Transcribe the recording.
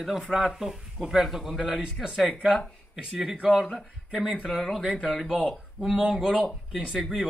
Da un fratto coperto con della lisca secca, e si ricorda che mentre erano dentro arrivò un mongolo che inseguiva.